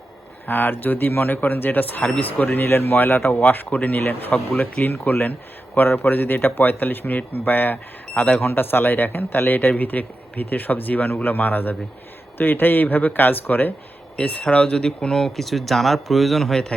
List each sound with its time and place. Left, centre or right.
0.4 s a man's voice: left
14.2 s speech: left
14.5 s speech: centre